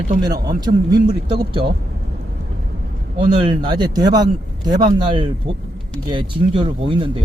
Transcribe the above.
보면 엄청 민물이 뜨겁죠. 오늘 낮에 대박날 이게 징조를 보이는데요.